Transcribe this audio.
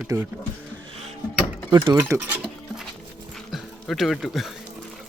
വിട്ടു വിട്ടു വിട്ടു വിട്ടു വിട്ടു വിട്ടു.